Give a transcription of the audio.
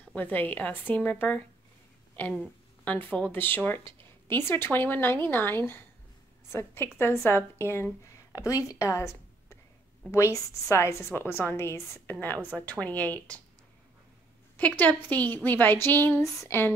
with a seam ripper and unfold the short. These were $21.99, so I picked those up in, I believe, waist size is what was on these, and that was a 28. Picked up the Levi jeans and